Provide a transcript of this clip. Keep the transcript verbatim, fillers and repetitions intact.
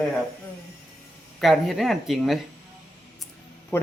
เลยครับ อืม การเฮ็ดงานจริงเลย